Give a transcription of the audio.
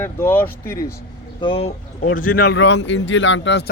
10 30। তো অরিজিনাল রং, engine untouch.